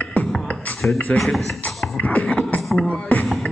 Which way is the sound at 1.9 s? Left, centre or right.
Left.